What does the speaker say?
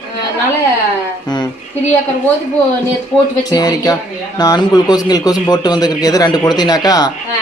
அதனால ஃப்ரீயாக்கிற போது நேற்று போட்டு வச்சு. சரிக்கா, நானும் குளுக்கோஸும் கிளுக்கோஸும் போட்டு வந்துருக்கிறது. ரெண்டு கொடுத்தீங்கனாக்கா.